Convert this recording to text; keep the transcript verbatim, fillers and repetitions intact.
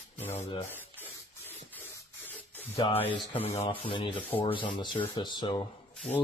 you know, the dye is coming off from any of the pores on the surface. So we'll